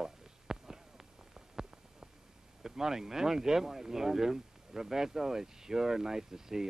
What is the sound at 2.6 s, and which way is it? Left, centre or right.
Speech, centre.